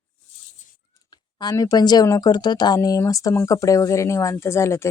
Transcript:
आम्ही पण जेवणं करतो आणि मस्त मग कपडे वगैरे निवांत झालं तरी.